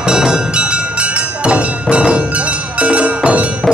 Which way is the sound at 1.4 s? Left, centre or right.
Centre.